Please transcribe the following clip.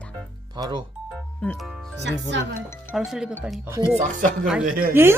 바로. 응. 싹싹을. 바로 슬리브 빨리. 아니, 싹싹을 왜 해? 얘.